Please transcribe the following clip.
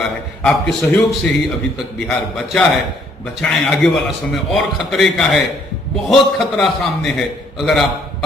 है। आपके सहयोग से ही अभी तक बिहार बचा है। बचाएं, आगे वाला समय और खतरे का है, बहुत खतरा सामने है। अगर आप।